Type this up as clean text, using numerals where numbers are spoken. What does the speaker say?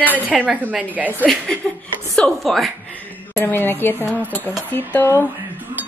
Out of 10 recommend, you guys. So far. Pero miren, aquí ya tenemos nuestro cafecito.